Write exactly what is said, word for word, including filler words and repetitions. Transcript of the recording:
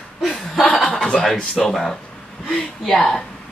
Because I'm still mad. Yeah.